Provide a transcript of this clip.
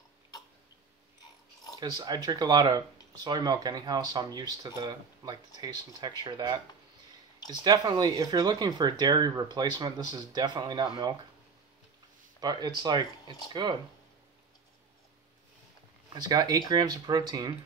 Because I drink a lot of soy milk anyhow, so I'm used to the taste and texture of that. It's definitely, if you're looking for a dairy replacement, this is definitely not milk. But it's like, it's good. It's got 8 grams of protein.